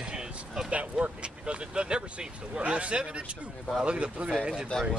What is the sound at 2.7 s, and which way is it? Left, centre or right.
A man's voice, right.